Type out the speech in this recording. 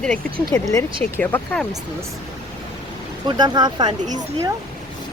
Direkt bütün kedileri çekiyor. Bakar mısınız? Buradan hanımefendi izliyor.